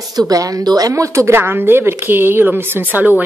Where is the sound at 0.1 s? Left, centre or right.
Right.